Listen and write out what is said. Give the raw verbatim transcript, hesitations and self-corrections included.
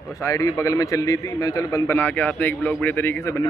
और साइड भी बगल में चल रही थी, मैंने चलो बंद बना के आते हैं एक ब्लॉग बड़े तरीके से बन।